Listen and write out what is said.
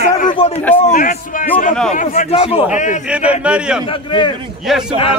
Everybody knows you're the biggest devil. Ibn Maryam. Yes.